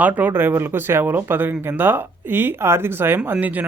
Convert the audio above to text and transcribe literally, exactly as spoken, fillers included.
Auto డ్రైవర్లకు సేవలో పథకం కింద ఈ ఆర్థిక సాయం అందించిన.